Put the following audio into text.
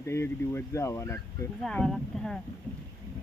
ते एक दिवस जावं लागतं. जावं लागतं. हां.